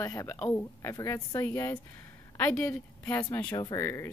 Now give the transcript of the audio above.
That happened. Oh, I forgot to tell you guys, I did pass my chauffeur's.